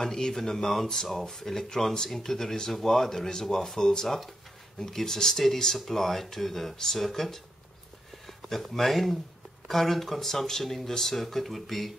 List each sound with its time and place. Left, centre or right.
0.0 s speech: centre
8.7 s speech: centre